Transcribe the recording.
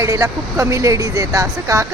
फ्रायडेला खूप कमी लेडीज येतात, असं का?